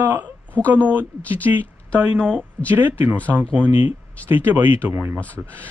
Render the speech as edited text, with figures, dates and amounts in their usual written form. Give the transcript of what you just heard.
他の自治体の事例っていうのを参考にしていけばいいと思います。